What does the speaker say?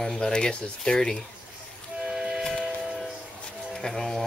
But I guess it's dirty. I don't